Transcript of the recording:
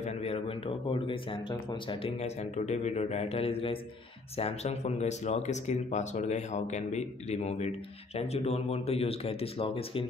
And we are going to talk about guys Samsung phone setting guys, and today video title is guys Samsung phone guys lock screen password guys, how can we remove it. Friends, you don't want to use guys this lock screen.